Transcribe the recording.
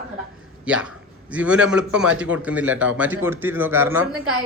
യാ, ജിമുവിന് നമ്മളിപ്പോ മാറ്റി കൊടുക്കുന്നില്ല കേട്ടോ. മാറ്റി കൊടുത്തിരുന്നു, കാരണം.